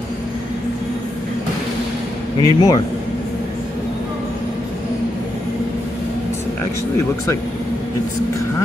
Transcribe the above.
We need more. It actually looks like it's kind